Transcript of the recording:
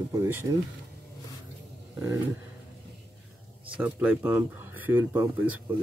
Position and supply pump, fuel pump is position.